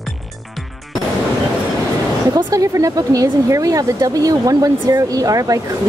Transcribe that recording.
Nicole Scott here for Netbook News, and here we have the W110ER by